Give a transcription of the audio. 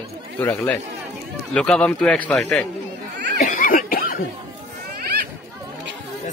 तू रख ले लुका बम, तू एक्सपर्ट है।